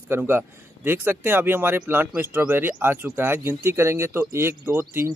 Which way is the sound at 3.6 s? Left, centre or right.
Right.